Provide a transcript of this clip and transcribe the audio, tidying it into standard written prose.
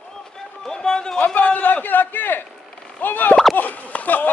원바운드 원바운드 낮게 낮게. 오버.